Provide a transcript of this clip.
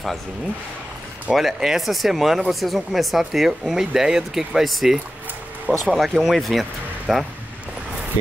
Fazinho. Olha, essa semana vocês vão começar a ter uma ideia do que vai ser. Posso falar que é um evento, tá?